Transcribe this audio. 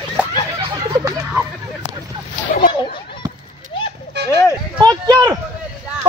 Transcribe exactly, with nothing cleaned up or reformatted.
Okyar.